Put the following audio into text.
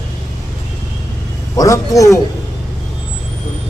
परंतु.